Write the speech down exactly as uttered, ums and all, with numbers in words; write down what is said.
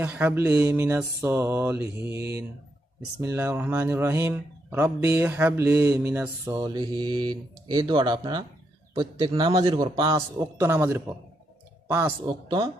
হাবলি মিনাস সলিহিন। বিসমিল্লাহির রহমানির রহিম। রব্বি হাবলি মিনাস সলিহিন। এই দোয়াটা আপনারা প্রত্যেক নামাজের পর, পাঁচ ওয়াক্ত নামাজের পর, পাঁচ ওয়াক্ত।